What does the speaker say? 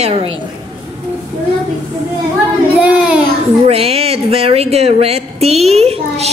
Red. Red, very good. Red T.